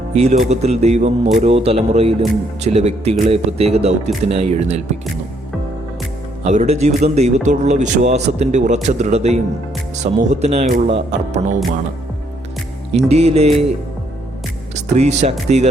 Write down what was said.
ഈ ലോകത്തിൽ ദൈവം ഓരോ തലമുറയിലും ചില വ്യക്തികളെ പ്രത്യേക ദൗത്യത്തിനായി എഴുന്നേൽപ്പിക്കുന്നു. അവരുടെ ജീവിതം ദൈവത്തോടുള്ള വിശ്വാസത്തിന്റെ ഉറച്ച ദൃഢതയും സമൂഹത്തിനായുള്ള അർപ്പണവുമാണ്. ഇന്ത്യയിലെ സ്ത്രീ ശാക്തീകരണ.